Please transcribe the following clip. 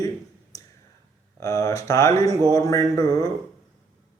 Stalin government.